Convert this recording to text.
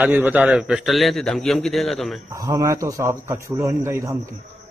आदमी बता रहे पिस्टल ले थी, धमकी हमकी देगा तुम्हें? हमें तो साहब कछुलो नहीं गई धमकी।